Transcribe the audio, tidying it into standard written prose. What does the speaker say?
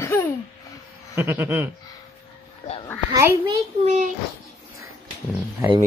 Hi, Mikmik. Hi.